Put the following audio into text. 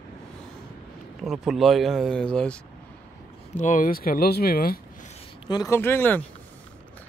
Don't want to put light in his eyes. No, this guy loves me, man. You want to come to England?